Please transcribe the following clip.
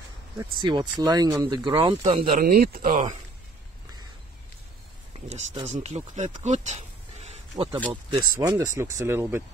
Let's see what's lying on the ground underneath. Oh, this doesn't look that good. What about this one? This looks a little bit